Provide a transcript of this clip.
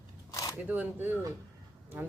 இது வந்து அந்த.